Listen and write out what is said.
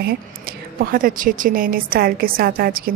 हैं। बहुत अच्छे अच्छे नए नए स्टाइल के साथ आज के।